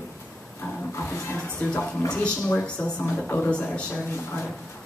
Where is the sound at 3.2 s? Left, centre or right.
Left.